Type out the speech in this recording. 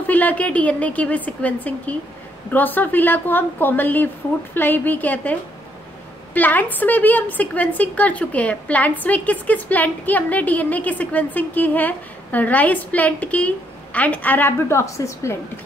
Drosophila के DNA की भी सीक्वेंसिंग की। ड्रोसोफिला को हम commonly fruit fly भी कहते हैं। प्लांट्स में भी हम सीक्वेंसिंग कर चुके हैं। प्लांट्स में किस किस प्लांट की हमने डीएनए की सीक्वेंसिंग की है? राइस प्लांट की and Arabidopsis plant की।